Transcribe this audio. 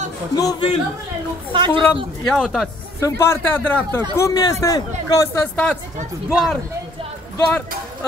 Nu vi-l furăm. Ia uitați, sunt partea dreaptă. Cum este că o să stați doar.